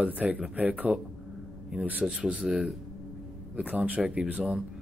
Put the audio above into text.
Taking a pay cut, you know, such was the contract he was on.